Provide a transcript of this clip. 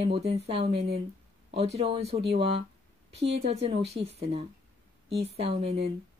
모든 싸움에는 어지러운 소리와 피에 젖은 옷이 있으나 이 싸움에는